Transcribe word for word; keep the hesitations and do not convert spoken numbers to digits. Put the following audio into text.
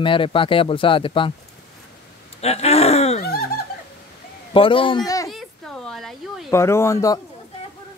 Mere pan, aquella bolsada de pan. Por un... Visto a la Yuri. Por un do...